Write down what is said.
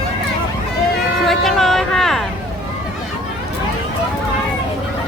สวยจังเลยค่ะ